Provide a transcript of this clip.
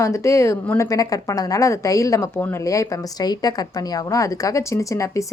வந்துட்டு முன்ன பின்ன கட் பண்ணதுனால அதை தையல் நம்ம போடணும் இல்லையா? இப்போ நம்ம ஸ்ட்ரைட்டாக கட் பண்ணி ஆகணும். அதுக்காக சின்ன சின்ன பீஸ்.